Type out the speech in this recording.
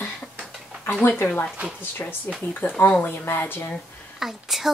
I went through a lot to get this dress, if you could only imagine. I